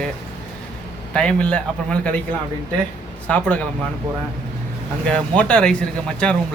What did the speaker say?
Time இல்லை, அப்புறமேல கழிக்கலாம் அப்படின்ட்டு சாப்பிட கிளம்பலான்னு போகிறேன். அங்கே மோட்டார் ரைஸ் இருக்குது மச்சான் ரூமில்.